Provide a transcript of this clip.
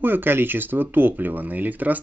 Какое количество топлива на электростанции?